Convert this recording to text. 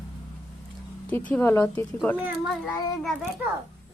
তিথি বলো, তিথি কটা? তুমি আমার লালে যাবে তো?